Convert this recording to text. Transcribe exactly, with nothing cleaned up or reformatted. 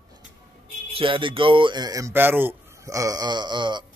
She had to go and, and battle uh, uh, uh,